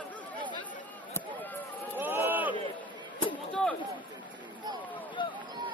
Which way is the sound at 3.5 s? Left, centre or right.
Centre.